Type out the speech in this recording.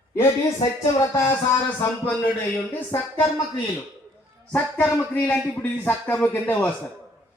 ఏంటి? సత్యవ్రతాసార సంపన్నుడై ఉండి సత్కర్మ క్రియలు. సత్కర్మ క్రియలు అంటే ఇప్పుడు ఇది సత్కర్మ కిందే వస్తారు.